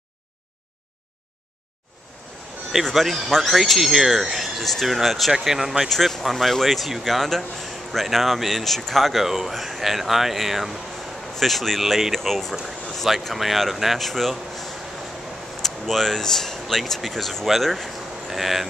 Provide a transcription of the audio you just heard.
Hey everybody, Mark Krejci here. Just doing a check-in on my trip on my way to Uganda. Right now I'm in Chicago and I am officially laid over. The flight coming out of Nashville was late because of weather, and